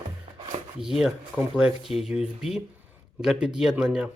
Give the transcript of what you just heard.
Є в комплекті USB для під'єднання.